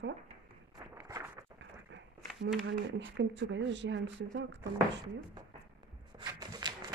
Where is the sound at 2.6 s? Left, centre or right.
Right.